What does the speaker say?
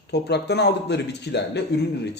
Topraktan aldıkları bitkilerle ürün üretir.